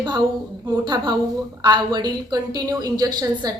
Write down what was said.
भाऊ, मोठा भाऊ, वडील कंटिन्यू इंजेक्शनसाठी.